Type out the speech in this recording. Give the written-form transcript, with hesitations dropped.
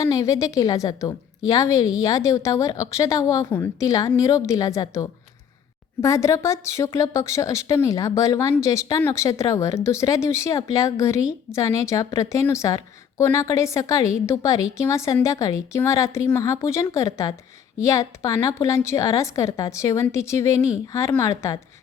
नैवेद्य केला जातो. यावेळी या देवतावर अक्षदा वाहून तिला निरोप दिला जातो. भाद्रपद शुक्ल पक्ष अष्टमीला बलवान ज्येष्ठा नक्षत्रावर दुसऱ्या दिवशी आपल्या घरी जाण्याच्या प्रथेनुसार कोणाकडे सकाळी, दुपारी किंवा संध्याकाळी किंवा रात्री महापूजन करतात. यात पानाफुलांची आरास करतात, शेवंतीची वेणी, हार माळतात.